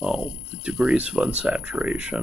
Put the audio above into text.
Oh, the degrees of unsaturation.